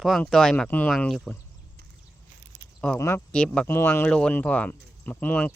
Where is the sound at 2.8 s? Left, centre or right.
Centre.